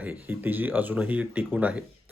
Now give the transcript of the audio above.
ही तिची अजूनही टिकून आहे.